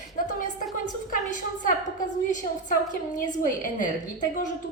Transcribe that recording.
Natomiast ta końcówka miesiąca pokazuje się w całkiem niezłej energii, tego, że